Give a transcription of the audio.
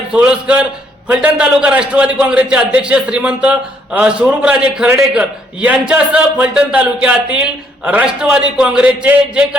सोळसकर, फलटण तालुका राष्ट्रवादी काँग्रेसचे अध्यक्ष श्रीमंत स्वरूपराजे खर्डेकर यांच्यासह फलटण तालुक्यातील राष्ट्रवादी काँग्रेसचे जे